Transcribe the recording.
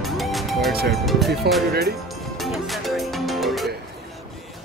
White side. FIFA, are you ready? Yes, I'm ready. Okay.